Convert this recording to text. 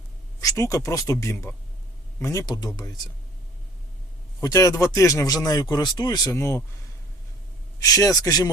Штука просто бімба. Мені подобається. Хоча я 2 тижні вже нею користуюся, але ще, скажімо,